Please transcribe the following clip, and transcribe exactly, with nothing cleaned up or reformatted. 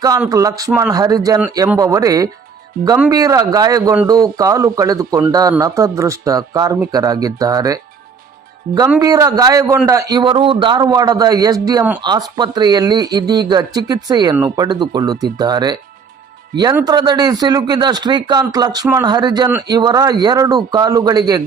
ಶ್ರೀಕಾಂತ್ ಲಕ್ಷ್ಮಣ್ ಹರಿಜನ್ ಎಂಬವರೇ ಗಂಭೀರ ಗಾಯಗೊಂಡು ಕಾಲು ಕಳೆದುಕೊಂಡ ನತದೃಷ್ಟ ಕಾರ್ಮಿಕರಾಗಿದ್ದಾರೆ. ಗಂಭೀರ ಗಾಯಗೊಂಡ ಇವರು ಧಾರವಾಡದ ಎಸ್ಡಿಎಂ ಆಸ್ಪತ್ರೆಯಲ್ಲಿ ಇದೀಗ ಚಿಕಿತ್ಸೆಯನ್ನು ಪಡೆದುಕೊಳ್ಳುತ್ತಿದ್ದಾರೆ. ಯಂತ್ರದಡಿ ಸಿಲುಕಿದ ಶ್ರೀಕಾಂತ್ ಲಕ್ಷ್ಮಣ್ ಹರಿಜನ್ ಇವರ ಎರಡು ಕಾಲುಗಳಿಗೆ.